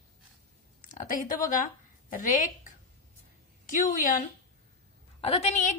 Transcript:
आता इथं बघा, रेख QN. आता त्यांनी एक